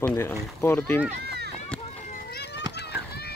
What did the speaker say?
Responde a Sporting.